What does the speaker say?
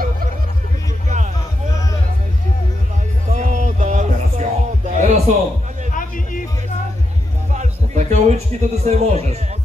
Teraz ja. Teraz on. Takie łyczki to ty sobie możesz.